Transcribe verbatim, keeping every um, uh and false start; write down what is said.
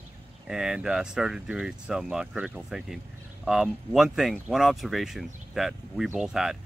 And uh, started doing some uh, critical thinking. Um, one thing, one observation that we both had.